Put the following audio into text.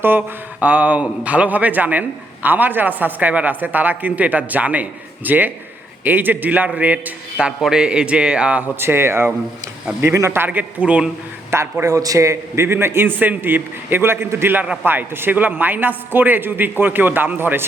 তো ভালোভাবে জানেন, আমার যারা সাবস্ক্রাইবার আছে তারা কিন্তু এটা জানে যে এই যে ডিলার রেট, তারপরে এই যে হচ্ছে বিভিন্ন টার্গেট পূরণ, তারপরে হচ্ছে বিভিন্ন ইনসেন্টিভ, এগুলা কিন্তু ডিলাররা পায়। তো সেগুলো মাইনাস করে যদি কেউ দাম ধরে।